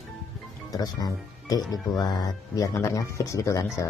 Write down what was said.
Terus nanti dibuat biar gambarnya fix gitu kan.